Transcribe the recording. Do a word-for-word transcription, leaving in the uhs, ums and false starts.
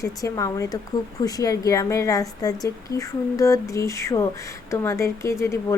এসেছে। মামনি তো খুব খুশি। আর গ্রামের রাস্তার যে কি সুন্দর দৃশ্য, তোমাদেরকে যদি বল।